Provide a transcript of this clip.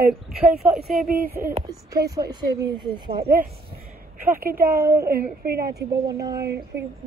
Trainspotting Series is like this. Tracking down 390 119,